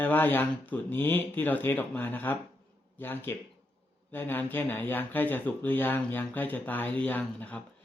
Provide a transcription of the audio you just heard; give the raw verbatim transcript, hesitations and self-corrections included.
ว่ายางสูตรนี้ที่เรา test ออกมานะครับ ยางเก็บ ได้นานแค่ไหนยางใกล้จะสุกหรือยังยางใกล้จะตายหรือยังนะครับ